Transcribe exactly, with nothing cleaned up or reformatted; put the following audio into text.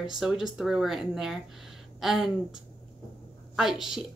So we just threw her in there, and I she.